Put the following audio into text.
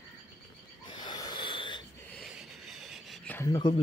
ঠান্ডা খুব।